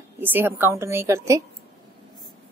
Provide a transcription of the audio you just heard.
इसे हम काउंट नहीं करते।